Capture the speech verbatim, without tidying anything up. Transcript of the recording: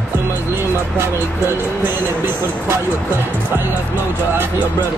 Too much lean, my pocket, credit. Paying that bitch for the car, you a cousin. Why you got smoke with your eyes and your brother?